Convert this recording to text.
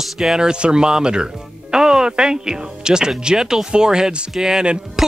Scanner thermometer. Oh, thank you. Just a gentle forehead scan and poof.